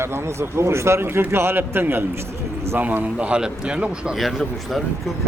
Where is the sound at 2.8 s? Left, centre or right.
Right.